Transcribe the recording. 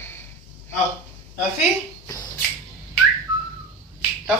Oh, Nafi?